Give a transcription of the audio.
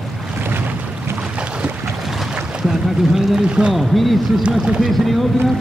さあ、各ファイナリストフィニッシュしました選手に大きな。